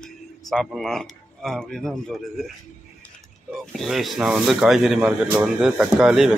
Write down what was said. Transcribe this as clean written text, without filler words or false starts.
சாப்பிட்லாம் அப்படின்னு அந்த ஒரு இது. ஓகே, நான் வந்து காய்கறி மார்க்கெட்டில் வந்து தக்காளி.